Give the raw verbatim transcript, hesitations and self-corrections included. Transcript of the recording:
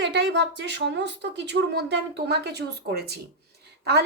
এটাই ভাবছে, সমস্ত কিছুর মধ্যে আমি তোমাকে চুজ করেছি, তাহলে।